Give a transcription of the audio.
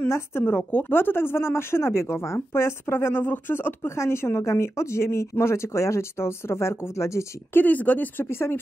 roku. Była to tak zwana maszyna biegowa. Pojazd wprawiano w ruch przez odpychanie się nogami od ziemi. Możecie kojarzyć to z rowerków dla dzieci. Kiedyś zgodnie z przepisami